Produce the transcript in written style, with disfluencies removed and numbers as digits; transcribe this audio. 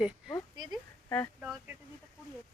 দিয়ে দি। হ্যাঁ। ডগা কেটে দিতে 20।